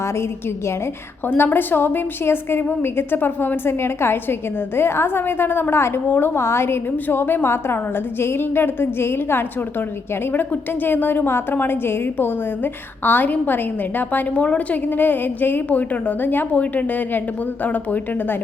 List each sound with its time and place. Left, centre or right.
1.4 s a woman's voice: left